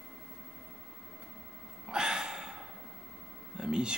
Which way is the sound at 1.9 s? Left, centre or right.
Centre.